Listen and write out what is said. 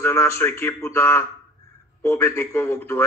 Za našu ekipu da pobednik ovog duela.